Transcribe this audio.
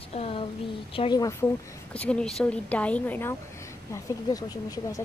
Be charging my phone because it's gonna be slowly dying right now. Yeah, thank you guys for watching. Make sure you guys.